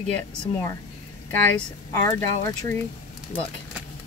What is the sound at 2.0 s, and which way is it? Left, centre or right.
Speech, centre.